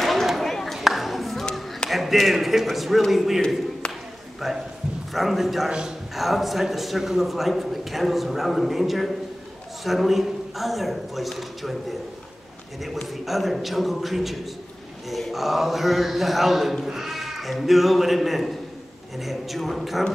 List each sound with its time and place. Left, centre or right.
0.0 s a sound: centre
1.9 s a man's voice: centre
3.8 s a sound: centre
4.4 s a man's voice: centre
5.7 s a man's voice: centre
6.1 s a man's voice: centre
13.1 s a man's voice: centre